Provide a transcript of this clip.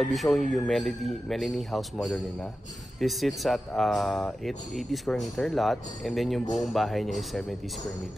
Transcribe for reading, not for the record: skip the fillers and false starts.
I'll be showing you yung Melanie house model nila. This sits at 80 square meter lot and then yung buong bahay niya is 70 square meter.